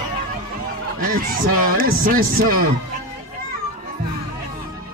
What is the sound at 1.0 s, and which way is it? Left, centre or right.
Speech, right.